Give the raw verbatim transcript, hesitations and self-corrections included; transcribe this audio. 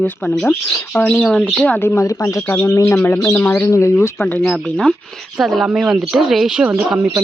Use பண்ணுங்கள். நீங்கள் வந்துட்டு அதே மாதிரி பஞ்சகாவியம், மீன் அமிலம் இந்த மாதிரி நீங்கள் யூஸ் பண்ணுறீங்க அப்படின்னா, ஸோ அதெல்லாமே வந்துட்டு ரேஷியோ வந்து கம்மி பண்ணி.